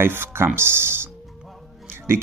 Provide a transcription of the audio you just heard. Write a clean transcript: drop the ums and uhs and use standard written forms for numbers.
Camps. The